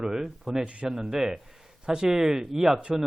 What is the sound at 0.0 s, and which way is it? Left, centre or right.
Speech, centre.